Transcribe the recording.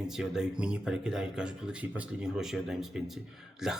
Пенсії дають мені, перекидають, кажуть: "Олексій, останні гроші віддаємо з пенсії". Для